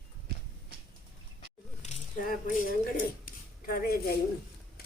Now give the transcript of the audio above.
ચા પાણી આંગણે ઠરે જાય.